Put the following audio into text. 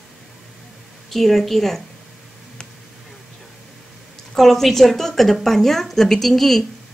Kira-kira. Kalau future tuh kedepannya lebih tinggi.